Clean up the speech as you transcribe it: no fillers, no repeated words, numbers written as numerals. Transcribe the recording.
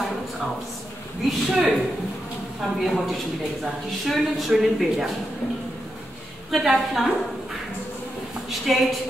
Uns aus. Wie schön, haben wir heute schon wieder gesagt, die schönen, schönen Bilder. Britta Klang stellt